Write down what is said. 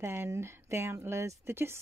Then the antlers, they're just